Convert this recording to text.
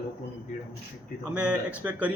લોકોની ભીડ આમ કેટલી? અમે એક્સપેક્ટ કરીએ.